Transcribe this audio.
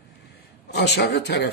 Aşağı tərəf.